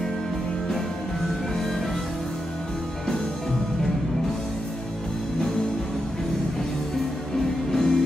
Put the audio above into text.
(no speech)